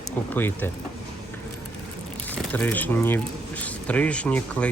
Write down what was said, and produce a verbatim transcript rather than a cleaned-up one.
Купити. Стрижні, стрижні.